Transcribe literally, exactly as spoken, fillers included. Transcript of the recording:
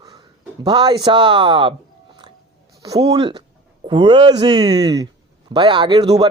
ভাই সাব, ফুল ক্রেজি ভাই। আগের দুবার।